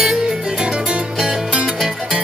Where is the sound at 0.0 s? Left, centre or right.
Centre.